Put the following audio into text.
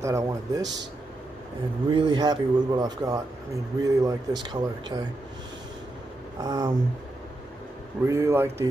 That I wanted this, and really happy with what I've got. I mean, really like this color, okay? Really like the